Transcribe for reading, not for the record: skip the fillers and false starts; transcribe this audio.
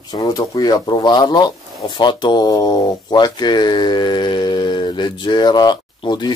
Sono venuto qui a provarlo, ho fatto qualche leggera modifica.